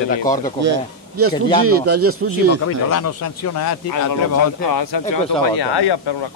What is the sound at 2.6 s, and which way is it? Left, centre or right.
Speech, left.